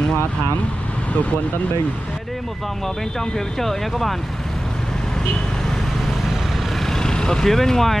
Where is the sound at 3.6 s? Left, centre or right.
Centre.